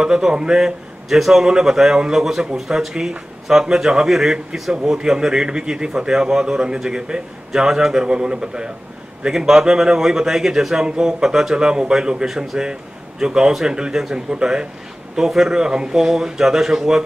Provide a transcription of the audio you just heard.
था तो हमने जैसा उन्होंने बताया उन लोगों से पूछताछ की, साथ में जहां भी रेड की वो थी हमने रेड भी की थी फतेहाबाद और अन्य जगह पे जहां जहां घर वालों ने बताया। लेकिन बाद में मैंने वही बताया कि जैसे हमको पता चला मोबाइल लोकेशन से, जो गांव से इंटेलिजेंस इनपुट आए, तो फिर हमको ज़्यादा शक हुआ।